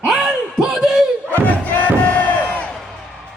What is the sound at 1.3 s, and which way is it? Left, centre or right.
Crowd, left.